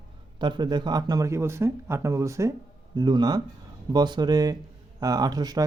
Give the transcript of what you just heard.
তারপরে দেখো 8 নম্বর কী বলছে? 8 নম্বর বলছে লুনা বছরে 1800 টাকা।